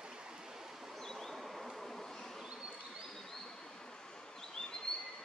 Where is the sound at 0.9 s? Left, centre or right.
Centre.